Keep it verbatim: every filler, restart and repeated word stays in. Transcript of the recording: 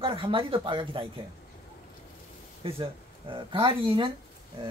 손가락 한 마디도 빨갛게 다 익혀요. 그래서 어, 가리는.